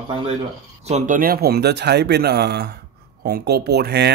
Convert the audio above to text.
ตั้งได้ด้วย ส่วนตัวเนี้ยผมจะใช้เป็นของ GoPro แท